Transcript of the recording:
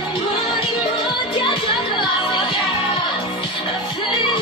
아무리 무뎌져도.